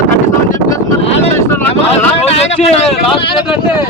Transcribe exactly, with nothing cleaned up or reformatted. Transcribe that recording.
కట్టిస్తామని చెప్పేసి మరి. రోజు వచ్చి లాస్ట్ డేట్ అంటే.